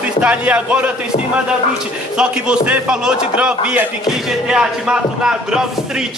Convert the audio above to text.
Freestyle, agora eu tô em cima da beat. Só que você falou de Grove, é pique GTA, te mato na Grove Street.